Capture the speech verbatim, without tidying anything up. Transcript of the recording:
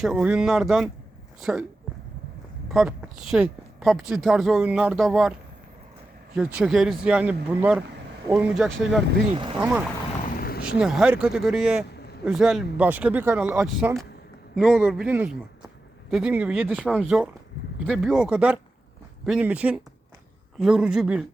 Şey, oyunlardan P U B G, şey P U B G tarzı oyunlar da var. Ya çekeriz yani, bunlar olmayacak şeyler değil ama şimdi her kategoriye özel başka bir kanal açsam ne olur biliyor musunuz? Dediğim gibi yetişmem zor. Bir de bir o kadar benim için yorucu bir.